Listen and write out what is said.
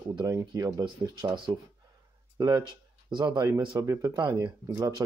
Udręki obecnych czasów. Lecz zadajmy sobie pytanie, dlaczego